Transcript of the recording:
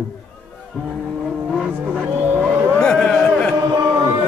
Du hast gesagt, die Freude.